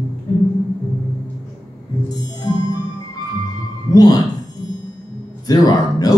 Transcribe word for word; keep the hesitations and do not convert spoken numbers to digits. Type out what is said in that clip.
One. There are no